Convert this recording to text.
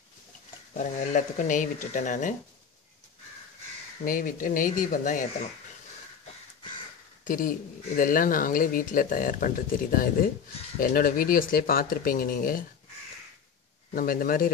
பாருங்கள், எல்லாத்துக்கும் நெய் விட்டுட்டேன் நான். நெய் விட்டு நெய் தீபம் தான் ஏற்றணும். திரி இதெல்லாம் நாங்களே வீட்டில் தயார் பண்ணுற திரி தான் இது. என்னோடய வீடியோஸ்லேயே பார்த்துருப்பீங்க நீங்கள். நம்ம இந்த மாதிரி.